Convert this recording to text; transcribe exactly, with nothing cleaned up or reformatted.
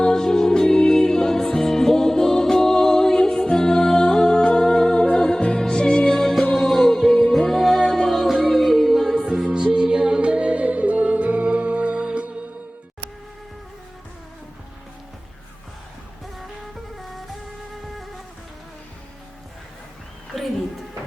Зажурилась, водовою стала, чи я тобі не молилась, чи я не благала. Привіт!